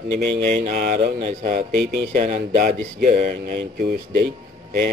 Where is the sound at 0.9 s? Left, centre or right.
Right.